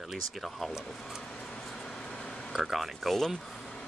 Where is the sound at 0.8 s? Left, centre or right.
Centre.